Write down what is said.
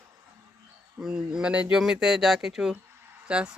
মানে জমিতে যা কিছু চাষ।